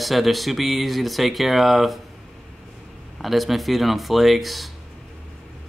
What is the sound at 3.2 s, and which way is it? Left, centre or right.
Speech, centre.